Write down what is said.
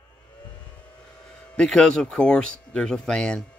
Because, of course, there's a fan.